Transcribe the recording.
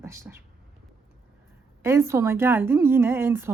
Arkadaşlar. En sona geldim. Yine en son.